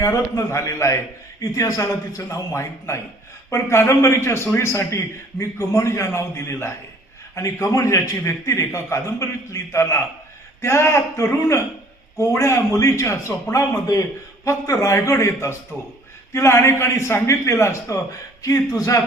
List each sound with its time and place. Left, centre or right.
0.0 s a man's voice: left
2.5 s a man's voice: left